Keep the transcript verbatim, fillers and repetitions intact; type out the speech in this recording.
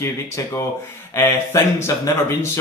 Few weeks ago. Uh, things have never been so.